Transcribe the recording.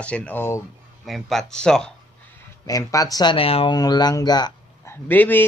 Asin og may impatso. May impatso na yung langga. Baby.